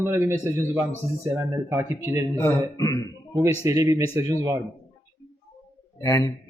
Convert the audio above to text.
Onlara bir mesajınız var mı? Sizi sevenlere, takipçilerinize bu vesileyle bir mesajınız var mı? Yani.